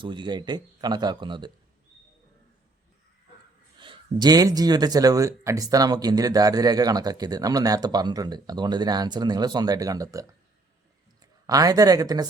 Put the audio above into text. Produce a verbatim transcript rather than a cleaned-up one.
സൂചികയായിട്ട് കണക്കാക്കുന്നത്. ജയിൽ ജീവിത ചെലവ് അടിസ്ഥാനമാക്കി ഇന്ത്യയിലെ ദാരിദ്ര്യരേഖ കണക്കാക്കിയത് നമ്മൾ നേരത്തെ പറഞ്ഞിട്ടുണ്ട്. അതുകൊണ്ട് ഇതിന് ആൻസർ നിങ്ങൾ സ്വന്തമായിട്ട് കണ്ടെത്തുക. ആയുധരേഖത്തിന്റെ.